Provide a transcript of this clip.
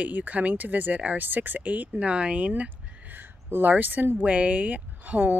You coming to visit our 689 Larson Way home.